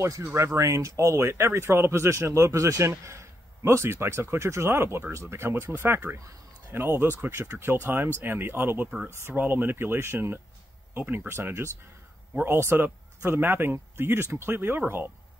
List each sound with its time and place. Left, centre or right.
0.2 s speech: right
0.6 s speech: right